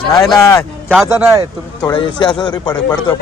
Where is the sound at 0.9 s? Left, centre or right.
Centre.